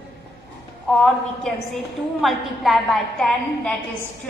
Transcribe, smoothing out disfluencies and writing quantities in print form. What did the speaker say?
Or we can say 2 multiplied by 10, that is